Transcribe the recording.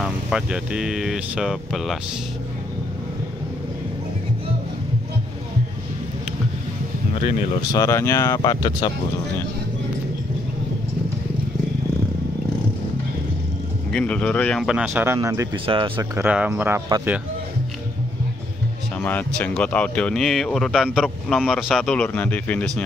4 jadi 11. Ngeri nih lur, suaranya padat subwoofernya. Mungkin dulur yang penasaran nanti bisa segera merapat ya sama Jenggot Audio. Ini urutan truk nomor 1 lur nanti finishnya.